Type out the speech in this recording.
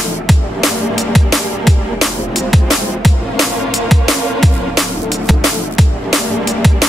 (no speech)